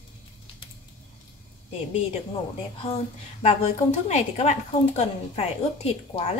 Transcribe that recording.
Để bì được nổ đẹp hơn. Và với công thức này thì các bạn không cần phải ướp thịt quá.